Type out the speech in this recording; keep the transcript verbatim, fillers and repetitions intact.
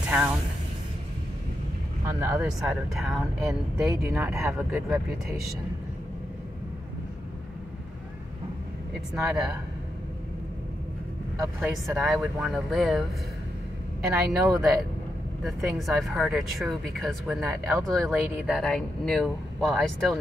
Town, on the other side of town, and they do not have a good reputation. It's not a, a place that I would want to live. And I know that the things I've heard are true because when that elderly lady that I knew, well, I still